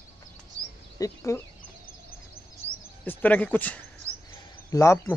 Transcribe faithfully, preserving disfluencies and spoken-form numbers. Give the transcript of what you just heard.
एक इस तरह के कुछ लाभ।